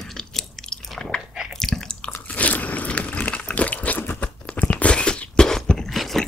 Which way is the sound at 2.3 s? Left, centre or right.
Left.